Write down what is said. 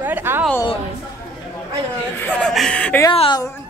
Red out. I know. Yeah.